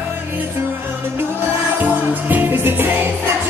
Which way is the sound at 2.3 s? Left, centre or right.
Right.